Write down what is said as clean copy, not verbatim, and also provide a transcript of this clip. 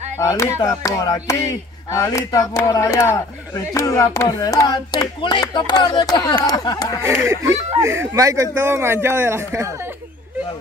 Alita por aquí, alita por allá, pechuga por delante, culito por detrás. Michael todo manchado de la...